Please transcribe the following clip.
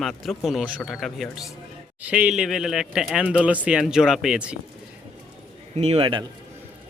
মাত্র 1500 টাকা ভিউয়ার্স। সেই লেভেলের একটা অ্যান্ডালুসিয়ান জোড়া পেয়েছি, নিউ অ্যাডাল।